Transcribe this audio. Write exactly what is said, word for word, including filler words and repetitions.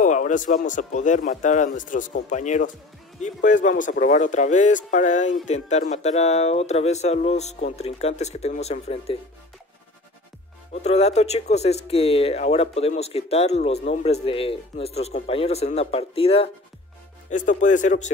Ahora sí vamos a poder matar a nuestros compañeros. Y pues vamos a probar otra vez para intentar matar a otra vez a los contrincantes que tenemos enfrente. Otro dato, chicos, es que ahora podemos quitar los nombres de nuestros compañeros en una partida. Esto puede ser opcional.